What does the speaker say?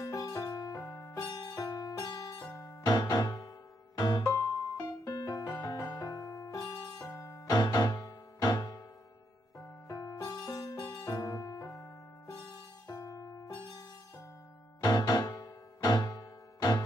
(no speech)